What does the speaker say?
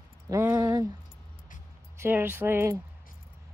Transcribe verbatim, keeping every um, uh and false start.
Man, seriously.